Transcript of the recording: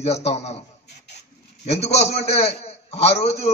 చేస్తా ఉన్నాను. ఎందుకోసం అంటే ఆ రోజు.